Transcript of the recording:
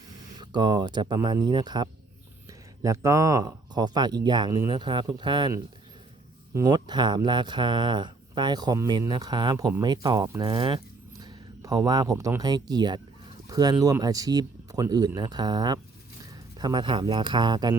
ก็จะประมาณนี้นะครับ แล้วก็ขอฝากอีกอย่างหนึ่งนะครับทุกท่าน งดถามราคาใต้คอมเมนต์นะครับผมไม่ตอบนะ เพราะว่าผมต้องให้เกียรติเพื่อนร่วมอาชีพคนอื่นนะครับ ถ้ามาถามราคากัน